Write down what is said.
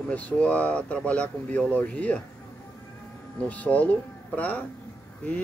Começou a trabalhar com biologia no solo para.